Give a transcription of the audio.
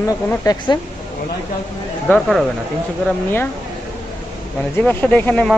কোনো ট্যাক্সের দরকার হবে না। 300 গ্রাম নিয়ে মানে যে ব্যবসাটা এখানে।